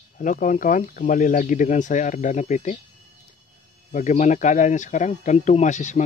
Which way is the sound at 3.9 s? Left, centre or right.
Left.